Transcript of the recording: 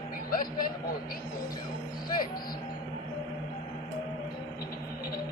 Be less than or equal to 6.